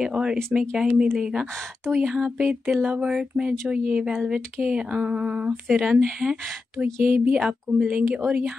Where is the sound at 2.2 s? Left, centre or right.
Centre.